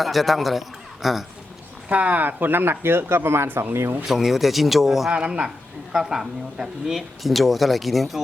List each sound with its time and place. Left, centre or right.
0.0 s speech: centre
1.9 s speech: right
4.0 s speech: centre
5.1 s speech: right
5.9 s speech: centre